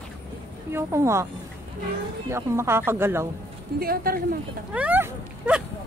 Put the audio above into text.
Ayoko nga. Hindi ako makakagalaw. Hindi, oh, tara sa mga kita.